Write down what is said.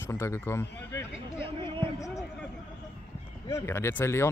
Runtergekommen. Während jetzt der Leon.